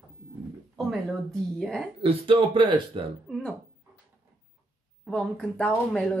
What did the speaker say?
O melodie. Stă oprește-l. Nu. Vom cânta o melodie.